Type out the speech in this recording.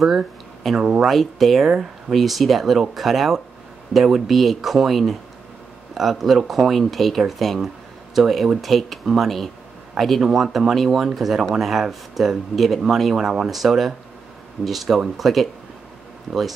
And right there, where you see that little cutout, there would be a coin, a little coin taker thing. So it would take money. I didn't want the money one because I don't want to have to give it money when I want a soda. And just go and click it. Really.